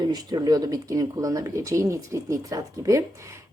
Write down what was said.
Dönüştürülüyordu bitkinin kullanabileceği nitrit, nitrat gibi.